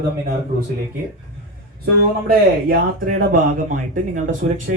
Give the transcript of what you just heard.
Minar ക്രൂസിലേക്ക്. So നമ്മുടെ യാത്രയുടെ ഭാഗമായിട്ട് നിങ്ങളുടെ സുരക്ഷ.